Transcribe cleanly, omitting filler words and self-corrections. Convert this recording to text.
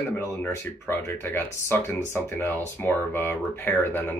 In the middle of the nursery project, I got sucked into something else, more of a repair than a